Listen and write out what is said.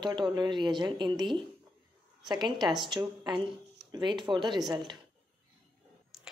Orthotoluene reagent in the second test tube and wait for the result.